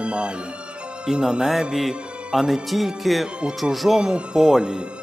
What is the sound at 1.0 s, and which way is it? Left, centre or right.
Speech, centre.